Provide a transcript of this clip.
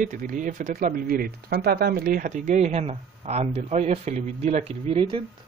ال EF تطلع بال V rated. فانت هتعمل إيه؟ هتيجي جاي هنا عند ال IF اللي بيدي لك ال V rated.